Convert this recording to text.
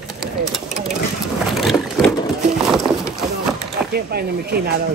I can't find the machine. I don't.